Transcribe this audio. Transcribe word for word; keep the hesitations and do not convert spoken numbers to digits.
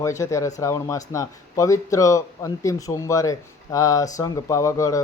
હોય છે. ત્યારે શ્રાવણ માસના પવિત્ર અંતિમ સોમવારે આ સંઘ પાવાગઢ.